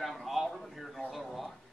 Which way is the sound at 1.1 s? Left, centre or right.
Centre.